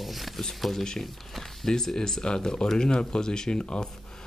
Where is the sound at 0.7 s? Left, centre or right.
Centre.